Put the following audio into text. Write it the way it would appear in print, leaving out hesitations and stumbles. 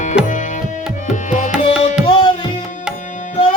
কত করি।